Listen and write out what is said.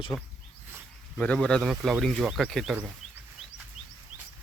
છો, બરાબર? આ તમે ફ્લાવરિંગ જો આખા ખેતરમાં.